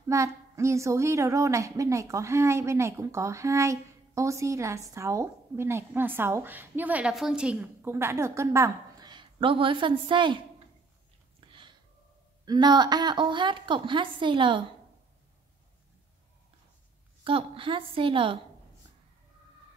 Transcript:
Và nhìn số hydro này, bên này có 2, bên này cũng có 2, oxy là 6, bên này cũng là 6. Như vậy là phương trình cũng đã được cân bằng. Đối với phần C, NaOH cộng HCl cộng HCl.